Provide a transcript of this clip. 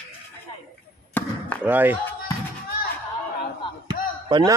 Ray. Pana.